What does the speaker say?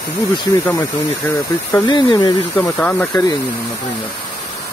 С будущими там это у них представлениями. Я вижу там это Анна Каренина, например.